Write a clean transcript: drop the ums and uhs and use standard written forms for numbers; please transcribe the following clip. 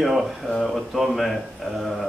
O tome.